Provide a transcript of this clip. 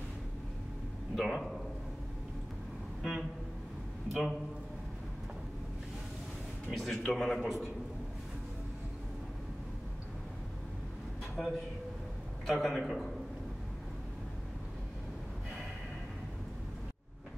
Дома? Дома. Мислиш дома на гости? Па, така некако.